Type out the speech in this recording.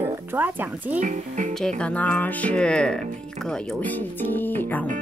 抓奖机，这个呢是一个游戏机，让我们。